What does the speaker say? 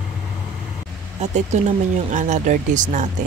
At ito naman yung another dish natin.